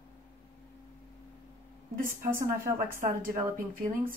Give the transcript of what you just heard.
This person, I felt like, started developing feelings